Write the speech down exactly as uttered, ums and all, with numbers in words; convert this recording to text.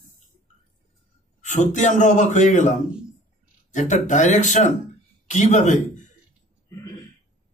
সত্যি আমরা অবাক হয়ে গেলাম যে একটা ডাইরেকশন কিভাবে।